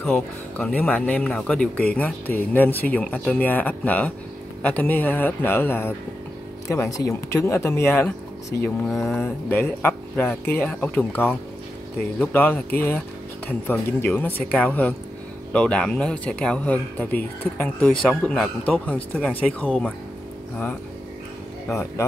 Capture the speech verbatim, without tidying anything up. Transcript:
Khô. Còn nếu mà anh em nào có điều kiện á, thì nên sử dụng Artemia ấp nở. Artemia ấp nở là các bạn sử dụng trứng Artemia đó, sử dụng để ấp ra cái ấu trùng con, thì lúc đó là cái thành phần dinh dưỡng nó sẽ cao hơn, độ đạm nó sẽ cao hơn, tại vì thức ăn tươi sống lúc nào cũng tốt hơn thức ăn sấy khô mà. Đó. Rồi đó.